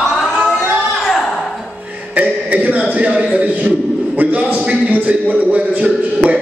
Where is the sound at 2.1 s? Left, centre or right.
Right.